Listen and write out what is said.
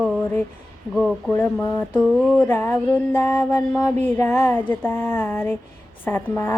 રે. ગોકુળ મથુરા વૃંદાવનમાં બિરાજતા રે. સાતમા.